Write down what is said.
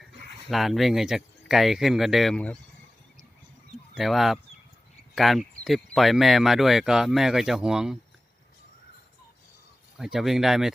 ลานวิ่งก็จะไกลขึ้นกว่าเดิมครับ แต่ว่าการที่ปล่อยแม่มาด้วยก็แม่ก็จะหวง ก็จะวิ่งได้ไม่